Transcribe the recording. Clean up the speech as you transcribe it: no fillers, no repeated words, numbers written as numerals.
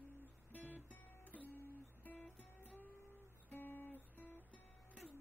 (no speech)